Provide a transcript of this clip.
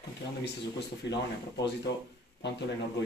Continuando, mister, su questo filone, a proposito, quanto le inorgoglisce.